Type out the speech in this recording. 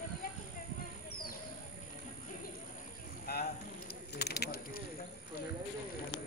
Ah.